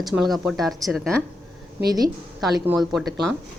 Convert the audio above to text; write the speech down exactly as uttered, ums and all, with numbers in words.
பச்சை மிளகா போட்டு அரைச்சிருக்கேன். மீதி தாளிக்கும் போது போட்டுக்கலாம்.